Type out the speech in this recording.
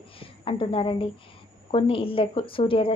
అంటున్నారండి. కొన్ని ఇళ్లకు సూర్య.